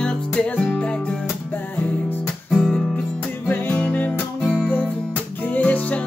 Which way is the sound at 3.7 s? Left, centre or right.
Left.